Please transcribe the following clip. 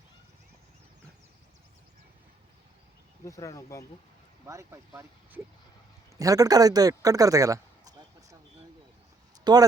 दुसरा आणू बांबू. बारीक पाहिजे, बारीक. ह्याला कट करायचं, कट करायचं ह्याला. तोडा.